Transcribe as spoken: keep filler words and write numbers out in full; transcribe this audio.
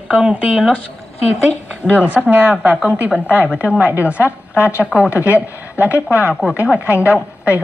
Công ty Logistics Đường sắt Nga và Công ty Vận tải và Thương mại Đường sắt Ratraco thực hiện, là kết quả của kế hoạch hành động về.